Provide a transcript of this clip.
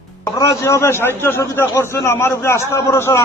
আপনারা যেভাবে সাহায্য সুবিধা করছেন, আমার উপরে আস্থা ভরসা।